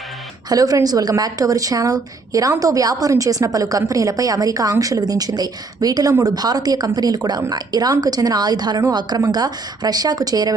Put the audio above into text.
Hello friends, welcome back to our channel. ఇరాన్తో వ్యాపారం చేసిన పలు కంపెనీలపై అమెరికా ఆంక్షలు విధించింది. వీటిలో 3 భారతీయ కంపెనీలు కూడా ఉన్నాయి. ఇరాన్కు చెందిన ఆయుధాలను అక్రమంగా రష్యాకు చేరవేయడం.